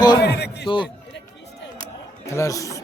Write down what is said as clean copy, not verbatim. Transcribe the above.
তো খেলার।